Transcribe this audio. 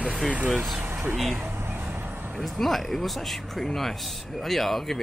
The food was pretty, it was nice. It was actually pretty nice. Yeah, I'll give it.